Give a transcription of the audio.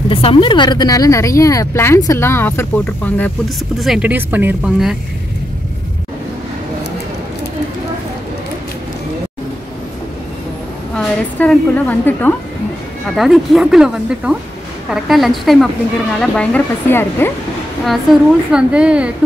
இந்த சம்மர் வர்றதுனால நிறைய பிளான்ஸ் எல்லாம் ஆஃபர் போட்டிருப்பாங்க, புதுசு புதுசாக இன்ட்ரடியூஸ் பண்ணியிருப்பாங்க. ரெஸ்டாரண்ட்குள்ளே வந்துட்டோம், அதாவது இக்கியாக்குள்ளே வந்துட்டோம். கரெக்டாக லன்ச் டைம் அப்படிங்கிறதுனால பயங்கர பசியாக இருக்குது. ஸோ ரூல்ஸ் வந்து 2